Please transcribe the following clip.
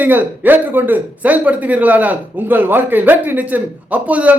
நீங்கள் ஏற்றுக்கொண்டு செயல்படுத்துவீர்களானால் உங்கள் வாழ்க்கையில் வெற்றி நிச்சயம். அப்போதுதான்.